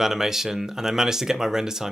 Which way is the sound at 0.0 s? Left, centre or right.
Centre.